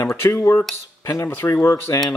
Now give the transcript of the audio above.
Number 2 works, pin number 3 works, and